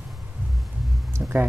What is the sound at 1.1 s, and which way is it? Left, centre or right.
Speech, right.